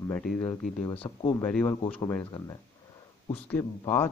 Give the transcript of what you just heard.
Material की labour, सबको variable cost को मैनेज करना है। उसके बाद।